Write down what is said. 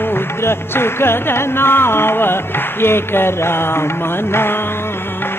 సుఖద నావ ఏక రామ.